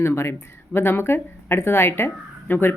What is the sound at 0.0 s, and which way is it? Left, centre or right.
Speech, left.